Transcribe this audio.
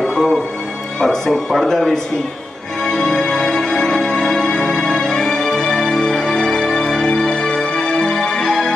دیکھو، بھگت سنگھ پڑھدا وی سی۔